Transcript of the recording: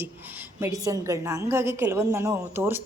ಮೆಡಿಸನ್ಗಳನ್ನ. ಹಂಗಾಗಿ ಕೆಲವೊಂದು ನಾನು ತೋರಿಸ್ತಾ.